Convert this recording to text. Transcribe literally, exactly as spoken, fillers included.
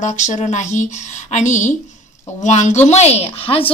जोडाक्षर नाही. आणि वाङ्मय हा जो.